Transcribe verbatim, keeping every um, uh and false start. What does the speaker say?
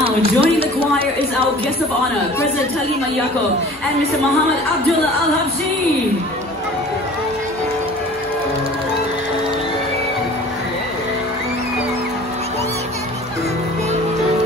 Now, joining the choir is our guest of honor, President Halimah Yacob and Mister Muhammad Abdullah Al-Habshi.